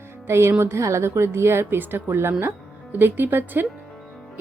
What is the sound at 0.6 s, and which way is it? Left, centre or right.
A woman's voice, right.